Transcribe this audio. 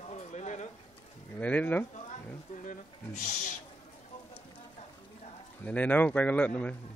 Lấy lên đâu. Lấy lên đâu, quay con lợn mà.